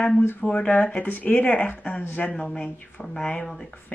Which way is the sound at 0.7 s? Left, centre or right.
Left.